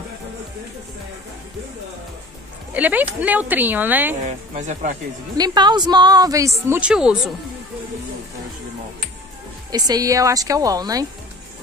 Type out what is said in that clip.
Ele é bem neutrinho, né? É, mas é pra que isso aqui? Limpar os móveis, multiuso. Esse aí eu acho que é o UOL, né?